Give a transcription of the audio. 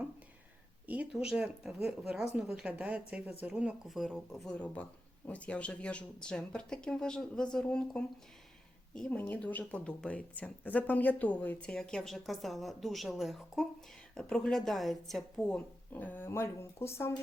І дуже виразно виглядає цей візерунок в виробах. Ось я вже в'яжу джемпер таким візерунком, і мені дуже подобається. Запам'ятовується, як я вже казала, дуже легко, проглядається по малюнку сам.